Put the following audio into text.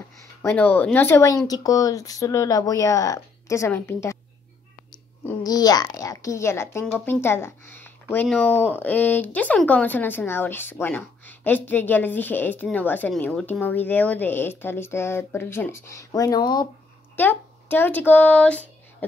Bueno, no se vayan, chicos, solo la voy a, ya saben, pintar. Ya, aquí ya la tengo pintada. Bueno, ya saben cómo son las zanahorias. Bueno, este ya les dije, este no va a ser mi último video de esta lista de producciones. Bueno, ya, chao, chicos.